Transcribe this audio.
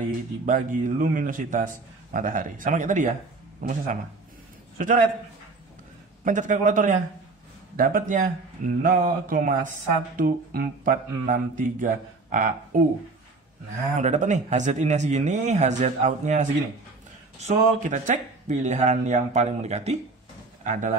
Dibagi luminositas matahari. Sama kayak tadi ya, rumusnya sama. So, coret. Pencet kalkulatornya. Dapatnya 0,1463 AU. Nah, udah dapat nih, HZ in-nya segini, HZ out-nya segini. So, kita cek pilihan yang paling mendekati adalah